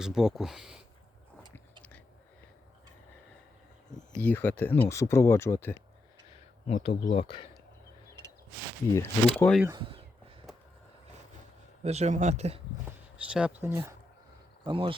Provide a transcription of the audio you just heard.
Збоку їхати, ну, супроводжувати мотоблок і рукою вижимати щеплення, а можна.